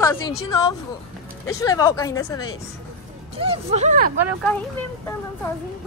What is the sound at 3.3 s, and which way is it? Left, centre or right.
Speech, right.